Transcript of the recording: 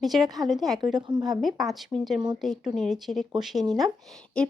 ভেজে রাখা আলু দিয়ে একই রকমভাবে 5 মিনিটের মধ্যে একটু নেড়ে চেড়ে কষিয়ে নিলাম।